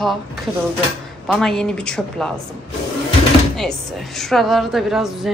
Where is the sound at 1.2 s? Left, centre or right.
Centre.